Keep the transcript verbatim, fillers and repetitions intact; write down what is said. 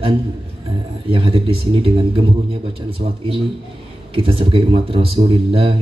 Yang hadir di sini dengan gemuruhnya bacaan sholawat ini, kita sebagai umat Rasulullah.